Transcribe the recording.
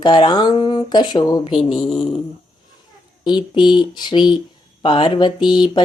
कराङ्कशोभिनी। इति श्री पार्वती।